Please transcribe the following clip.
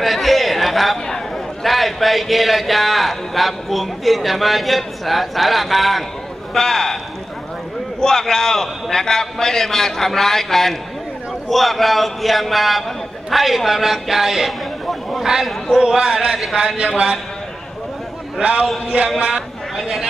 หน้าที่นะครับ ได้ไปเจรจากับกลุ่มที่จะมายึดศาลากลางว่า พวกเรานะครับไม่ได้มาทำร้ายกัน พวกเราเพียงมาให้กำลังใจ ท่านผู้ว่าราชการจังหวัด เราเพียงมาเพราะฉะนั้น